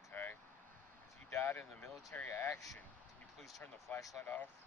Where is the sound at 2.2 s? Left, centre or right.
Left.